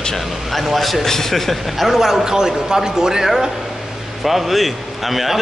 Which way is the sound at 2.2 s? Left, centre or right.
Centre.